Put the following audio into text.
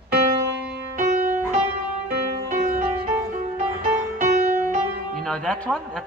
You know that one? That